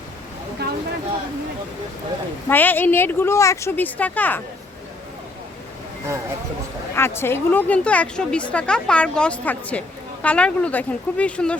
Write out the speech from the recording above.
ভাইয়া, এই নেটগুলো 120 টাকা? হ্যাঁ, 120 টাকা। আচ্ছা, এগুলো কিন্তু 120 টাকা পার গজ থাকছে। কালারগুলো দেখেন, খুবই সুন্দর।